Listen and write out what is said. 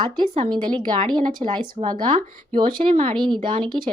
ರಾತ್ರಿ ಸಮಯದಲ್ಲಿ ಗಾಡಿಯನ್ನು ಚಲಾಯಿಸುವಾಗ ಯೋಚನೆ ಮಾಡಿ ನಿಧಾನಕ್ಕೆ.